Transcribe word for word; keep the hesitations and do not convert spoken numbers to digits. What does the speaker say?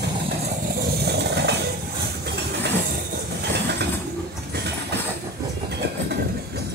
(no speech)